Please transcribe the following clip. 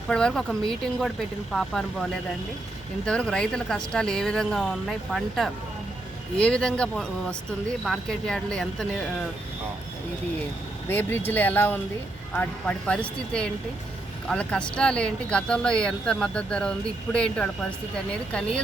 ఇప్పటివరకు ఒక మీటింగ్ కూడా పెట్టిన పాపాను పోలేదండి. ఇంతవరకు రైతుల కష్టాలు ఏ విధంగా ఉన్నాయి, పంట ఏ విధంగా వస్తుంది, మార్కెట్ యార్డ్లో ఎంత ఇది వేబ్రిడ్జ్లో ఎలా ఉంది, వాటి పరిస్థితి ఏంటి, వాళ్ళ కష్టాలు ఏంటి, గతంలో ఎంత మద్దతు ధర ఉంది, ఇప్పుడేంటి వాళ్ళ పరిస్థితి అనేది కనీసం.